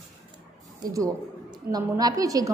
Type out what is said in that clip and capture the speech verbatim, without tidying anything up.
તો જુઓ, નમૂનો આપ્યો છે.